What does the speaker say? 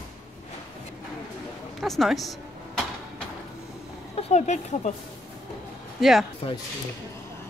That's nice. That's my bed cover. Yeah. Face.